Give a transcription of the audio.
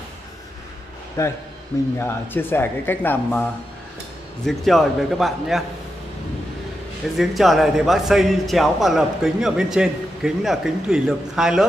Đây, mình chia sẻ cái cách làm giếng trời với các bạn nhé. Cái giếng trời này thì bác xây chéo và lợp kính ở bên trên. Kính là kính thủy lực hai lớp.